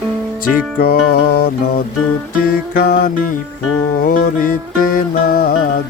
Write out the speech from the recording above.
চিকন দুটি খানি পরিতে না।